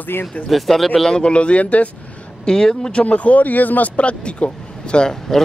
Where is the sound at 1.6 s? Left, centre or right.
Left.